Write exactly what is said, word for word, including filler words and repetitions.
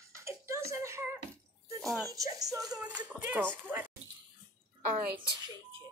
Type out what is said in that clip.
It doesn't have the Alright. T H X logo in the Let's go. disc. What? Alright. Change it.